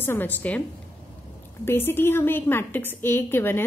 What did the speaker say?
समझते हैं। बेसिकली हमें एक matrix A given है।